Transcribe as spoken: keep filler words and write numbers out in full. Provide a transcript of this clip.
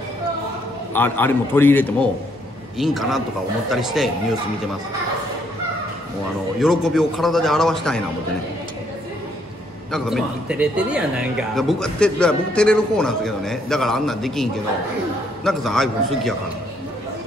あ、あれも取り入れてもいいんかなとか思ったりしてニュース見てます。もうあの喜びを体で表したいな思ってね。なんかめ照れてるやん、なんか。僕はて、僕照れる方なんですけどね。だからあんなんできんけど、なんかさん iPhone 好きやから。